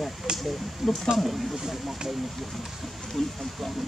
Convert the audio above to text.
ដុកតង់ មកបីមកគុណអំប្លង់។